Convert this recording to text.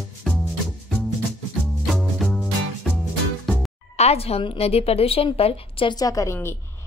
आज हम नदी प्रदूषण पर चर्चा करेंगे।